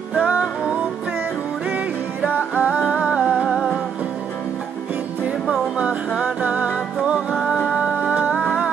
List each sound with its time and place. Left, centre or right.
0.1 s music: centre
2.2 s music: centre
5.8 s music: centre